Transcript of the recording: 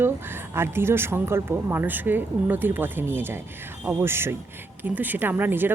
আর দৃঢ় সংকল্প মানুষকে উন্নতির পথে নিয়ে যায় অবশ্যই, কিন্তু সেটা আমরা নিজেরা।